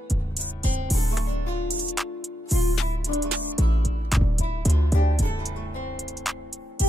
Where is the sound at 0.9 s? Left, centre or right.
Centre.